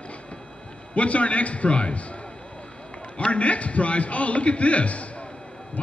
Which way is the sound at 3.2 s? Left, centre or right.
Left.